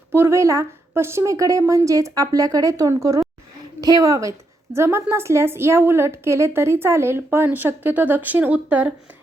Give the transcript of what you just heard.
पूर्वेला पश्चिमेकडे म्हणजेच आपल्याकडे तोंड करून ठेवावेत. जमत नसल्यास या उलट केले तरी चालेल, पण शक्यतो दक्षिण उत्तर.